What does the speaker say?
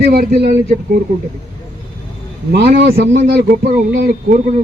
వర్ధిల్లాలని చెప్పి కోరుకుంటుంది. మానవ సంబంధాలు గొప్పగా ఉండాలని కోరుకుంటున్న.